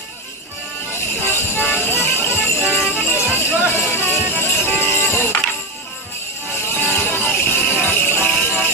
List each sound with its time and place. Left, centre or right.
1.2 s music: left
6.7 s music: left